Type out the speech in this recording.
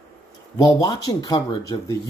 While watching coverage of the